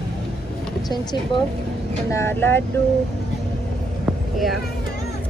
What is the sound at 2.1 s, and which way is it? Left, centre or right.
Speech, centre.